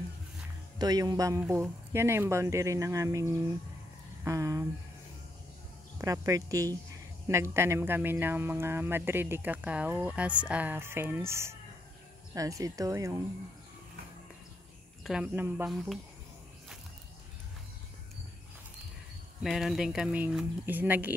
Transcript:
Ito yung bamboo. Yan na yung boundary ng aming property. Nagtanim kami ng mga Madre de Cacao as a fence. Tapos ito yung clump ng bamboo. Meron din kaming nag